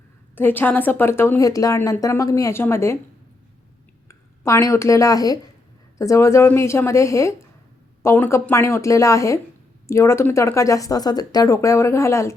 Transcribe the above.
तर हे छान असं परतवून घेतलं आणि नंतर मग मी याच्यामध्ये पाणी ओतलेलं आहे. तर जवळजवळ मी याच्यामध्ये हे 0.75 कप पाणी ओतलेलं आहे. जेवढा तुम्ही तडका जास्त असा त्या ढोकळ्यावर घालाल.